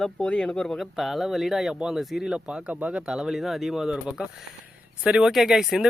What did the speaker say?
போது எனக்கு ஒரு பக்கம் தலைவலிடா எப்போ அந்த சீரியலை பார்க்க பார்க்க தலைவலி தான் அதிகமாக ஒரு பக்கம். சரி ஓகே கைஸ், இந்த.